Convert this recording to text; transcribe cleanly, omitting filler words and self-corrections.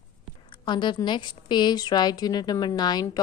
On the next page, write unit number 9.